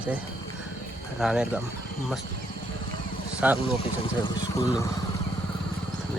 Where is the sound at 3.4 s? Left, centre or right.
Centre.